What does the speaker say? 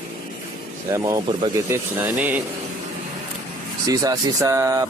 Saya mau berbagi tips. Nah, ini sisa-sisa.